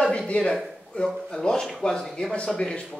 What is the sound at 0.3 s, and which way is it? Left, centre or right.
A man's voice, centre.